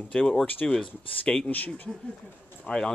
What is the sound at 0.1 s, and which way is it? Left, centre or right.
Speech, centre.